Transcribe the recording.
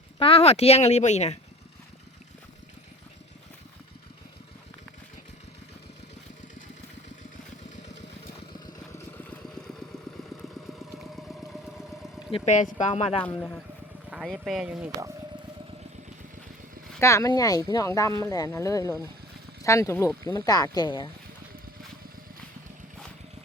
ป้าฮอดเถียงอีหลีบ่อีน่ะ ยายแปรสิไปเอามาดำเลยค่ะ ถ้ายายแปรอยู่นี่ดอก กล้ามันใหญ่พี่น้อง ดำมันแหละนะเลยโลด สั่นจุกหลบอยู่ มันกล้าแก่